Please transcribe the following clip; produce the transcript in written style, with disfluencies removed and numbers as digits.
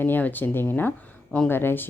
தனியாக வச்சுருந்தீங்கன்னா உங்கள் ரேஷன்.